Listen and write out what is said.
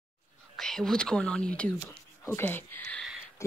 Okay, what's going on YouTube? Okay.